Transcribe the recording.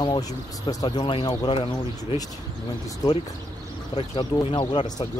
Am ajuns pe stadion la inaugurarea noului Giulești, moment istoric, practic a doua inaugurare a stadionului.